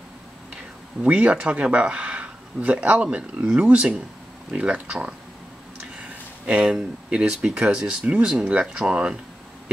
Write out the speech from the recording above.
We are talking about the element losing the electron. And it is because it's losing electron,